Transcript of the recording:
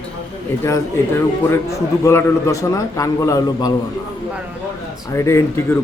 এটার উপরে শুধু গলাটা হলো 10 আনা, কান গলা হলো 12 আনা। 12 আনা। আর এটা এন্টিকের।